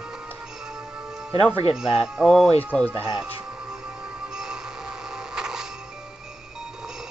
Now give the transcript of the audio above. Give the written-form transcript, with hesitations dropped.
And don't forget that. Always close the hatch.